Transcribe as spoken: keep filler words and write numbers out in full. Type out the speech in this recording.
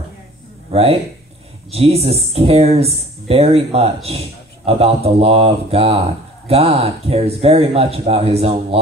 Right? Jesus cares very much about the law of God. God cares very much about his own law.